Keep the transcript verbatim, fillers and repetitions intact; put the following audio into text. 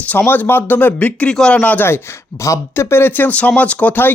সমাজ মাধ্যমে বিক্রি করা না যায়। ভাবতে পেরেছেন সমাজ কোথায়?